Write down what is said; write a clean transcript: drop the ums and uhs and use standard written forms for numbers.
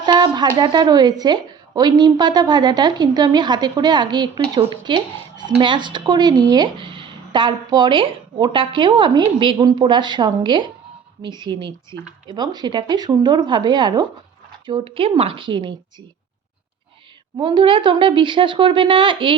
পাতা ভাজাটা রয়েছে, ওই নিম পাতা ভাজাটা কিন্তু আমি হাতে করে আগে একটু চটকে স্ম্যাশড করে নিয়ে তারপরে ওটাকেও আমি বেগুন পোড়ার সঙ্গে মিশিয়ে নিচ্ছি এবং সেটাকে সুন্দরভাবে আরও চটকে মাখিয়ে নিচ্ছি। বন্ধুরা, তোমরা বিশ্বাস করবে না, এই